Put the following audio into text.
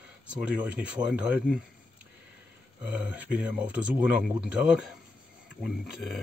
Das wollte ich euch nicht vorenthalten. Ich bin ja immer auf der Suche nach einem guten Tabak. Und